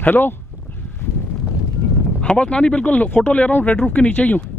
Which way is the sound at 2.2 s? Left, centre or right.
Centre.